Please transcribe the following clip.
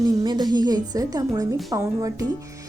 निम्मे दही घ्यायचं आहे, त्यामुळे मी पाऊण वाटी.